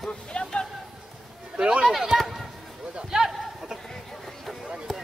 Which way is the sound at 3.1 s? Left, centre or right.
Centre.